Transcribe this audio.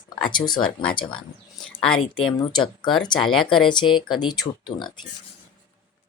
પાછું સ્વર્ગમાં જવાનું. આ રીતે એમનું ચક્કર ચાલ્યા કરે છે, કદી છૂટતું નથી.